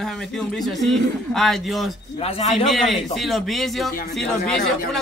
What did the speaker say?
Se ha metido un vicio así. Ay, Dios. Gracias a Dios, mire, si los vicios, una